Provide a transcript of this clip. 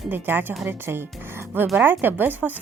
дитячих речей. Вибирайте без.